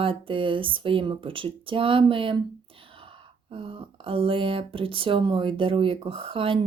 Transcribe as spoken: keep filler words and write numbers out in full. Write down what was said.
Своїми почуттями, але при цьому і дарує кохання.